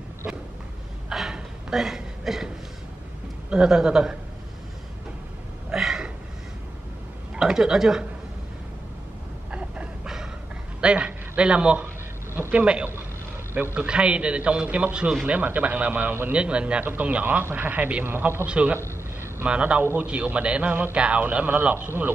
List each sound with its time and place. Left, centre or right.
1.3 s a sound: centre
3.4 s a man's voice: centre
5.7 s a sound: centre
7.3 s a man's voice: centre
9.5 s a sound: centre
10.8 s a man's voice: centre
18.0 s a man's voice: right
18.5 s a man's voice: right
19.8 s a man's voice: right
20.1 s a man's voice: right